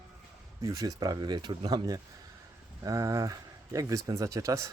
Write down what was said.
Już jest prawie wieczór dla mnie. Jak wy spędzacie czas?